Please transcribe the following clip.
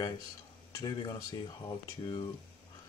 Guys, today we're gonna see how to